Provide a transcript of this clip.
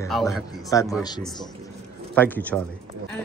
I'll have these. Bad boy shoes. Thank you, Charlie.